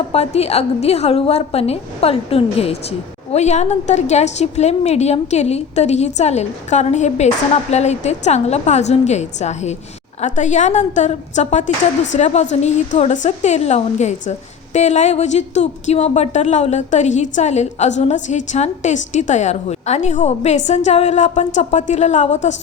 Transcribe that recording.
चपाती अगदी हळूवारपणे पलटून घ्यायची व यानंतर गॅसची फ्लेम मीडियम केली तरीही चालेल, कारण हे बेसन आपल्याला इथे चांगलं भाजून घ्यायचं आहे. आता यानंतर चपातीच्या दुसऱ्या बाजूनेही थोडंसं तेल लावून घ्यायचं. तेलाऐवजी तूप किंवा बटर लावलं तरीही चालेल, अजूनच हे छान टेस्टी तयार होईल. आणि हो, बेसन ज्या वेळेला आपण चपातीला लावत असतो.